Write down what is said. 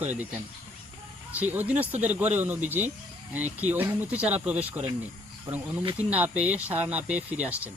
করে দিতেন। সেই অধীনস্থদের ঘরেও নবীজি কি অনুমতি ছাড়া প্রবেশ করেননি, বরং অনুমতি না পেয়ে, সাড়া না পেয়ে ফিরে আসছেন।